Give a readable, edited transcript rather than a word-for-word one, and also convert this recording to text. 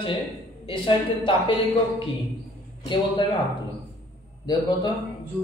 এসআইতে তাপের একক কি? কে বলতে পারবে? হাত তুলো। দেবব্রত।